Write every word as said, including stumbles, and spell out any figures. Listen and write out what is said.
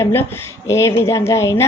ఏ విధంగా అయినా.